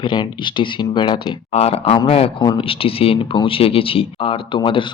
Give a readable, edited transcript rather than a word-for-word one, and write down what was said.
Friend station বেড়াতে। আর আমরা এখন স্টেশন পৌঁছে গেছি। আর তোমাদের।